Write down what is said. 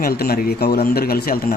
వెళ్తున్నారు. ఈ కవులందరూ కలిసి వెళ్తున్నారు.